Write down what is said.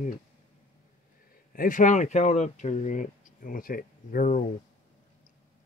They finally caught up to her once that girl.